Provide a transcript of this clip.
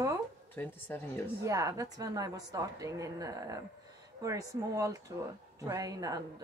27 years. Yeah, that's when I was starting in very small to train and.